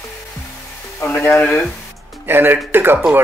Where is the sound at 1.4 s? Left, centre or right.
Centre.